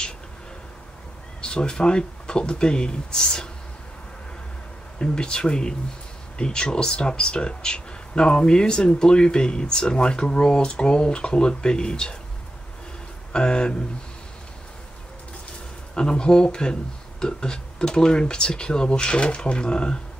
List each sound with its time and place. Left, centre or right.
1.4 s speech: left
4.9 s speech: left
13.3 s speech: left
15.9 s speech: left